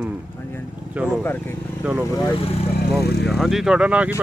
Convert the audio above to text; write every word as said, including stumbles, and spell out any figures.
ہاں جی ہاں جی۔ چلو۔ کر کے۔ چلو ودھیا، بہت ودھیا۔ ہاں جی، تہاڈا ناں کی؟